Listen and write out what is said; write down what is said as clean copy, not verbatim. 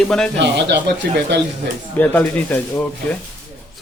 એ બને છે? હા, આ ચાપત છે, 42 સાઈઝ. 42ની size, okay.